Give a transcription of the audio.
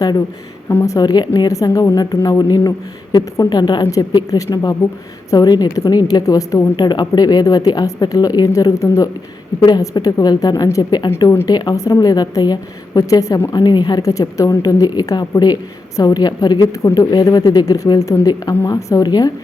అమ్మ శౌర్య, నీరసంగా ఉన్నట్టున్నావు, నిన్ను ఎత్తుకుంటానరా అని చెప్పి కృష్ణబాబు శౌర్యని ఎత్తుకుని ఇంట్లోకి వస్తూ ఉంటాడు. అప్పుడే వేదవతి హాస్పిటల్లో ఏం జరుగుతుందో, ఇప్పుడే హాస్పిటల్కి వెళ్తాను అని చెప్పి అంటూ ఉంటే అవసరం లేదు అత్తయ్య, వచ్చేసాము అని నిహారిక చెప్తూ ఉంటుంది. ఇక అప్పుడే శౌర్య పరిగెత్తుకుంటూ వేదవతి దగ్గరికి వెళ్తుంది. అమ్మ శౌర్య.